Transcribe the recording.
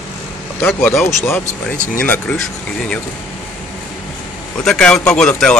А так вода ушла, посмотрите, ни на крышах, нигде нету. Вот такая вот погода в Таиланде.